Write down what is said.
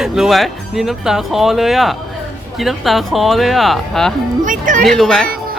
รู้ไหมนี่น้ำตาคลอเลยอ่ะ กินน้ำตาคลอเลยอ่ะฮะ ไม่ นี่รู้ไหม